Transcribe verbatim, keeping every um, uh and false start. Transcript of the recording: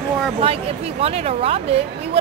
Horrible. Like, if we wanted to rob it, we would.